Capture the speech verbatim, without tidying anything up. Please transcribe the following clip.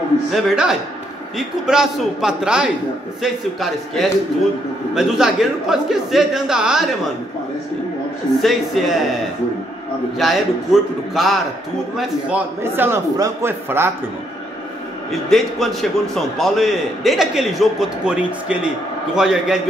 Não é verdade? E com o braço pra trás, não sei se o cara esquece tudo, mas o zagueiro não pode esquecer dentro da área, mano. Não sei se é... já é do corpo do cara, tudo, mas é foda. Mas esse Alan Franco é fraco, irmão. Ele desde quando chegou no São Paulo, ele, desde aquele jogo contra o Corinthians que, ele, que o Roger Guedes